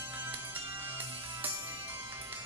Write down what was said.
(no speech)